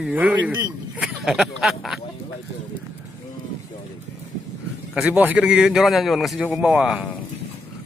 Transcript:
Merinding. Kasih bawah sikit lagi jorannya, John. Kasih ke bawah.